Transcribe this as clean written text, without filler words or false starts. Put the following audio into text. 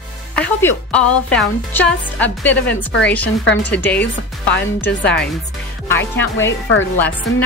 I hope you all found just a bit of inspiration from today's fun designs. I can't wait for lesson